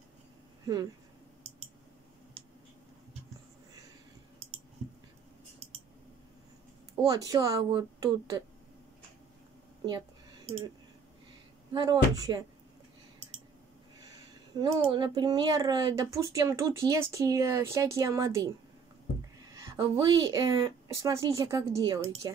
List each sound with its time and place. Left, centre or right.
2.4 s finger snapping: right
7.0 s speech: centre
9.8 s a sound: right
11.7 s speech: centre
14.6 s speech: centre
19.5 s speech: centre